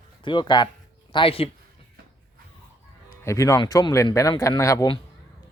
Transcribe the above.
ถือโอกาสถ่ายคลิป ให้พี่น้องชมเล่นไปน้ำกันนะครับผม